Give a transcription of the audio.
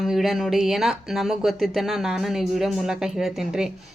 Video ನೋಡಿ ಏನೋ ನಮಗೆ ಗೊತ್ತಿದ್ದನ್ನು ನಾನು ನೀವು ವಿಡಿಯೋ ಮೂಲಕ ಹೇಳ್ತೀನಿ ರೀ.